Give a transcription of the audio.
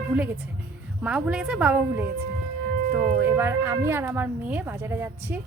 ভুলে গেছে, মা ভুলে গেছে, বাবা ভুলে গেছে। তো এবার আমি আর আমার মেয়ে বাজারে যাচ্ছি।